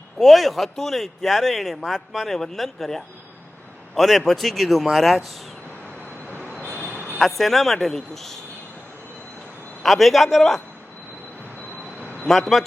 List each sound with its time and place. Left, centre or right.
0.2 s speech: centre
6.8 s a sound: right
7.2 s speech: centre
9.8 s speech: centre
11.9 s a sound: left
12.3 s speech: centre